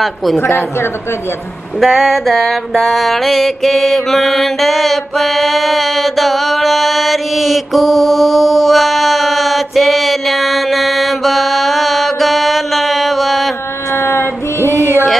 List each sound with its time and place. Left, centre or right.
0.0 s a woman's voice: centre
1.8 s mantra: centre
13.9 s child singing: left